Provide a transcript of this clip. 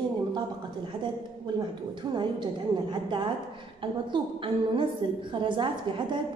لمطابقة العدد والمعدود. هنا يوجد عندنا العداد، المطلوب أن ننزل خرزات بعدد.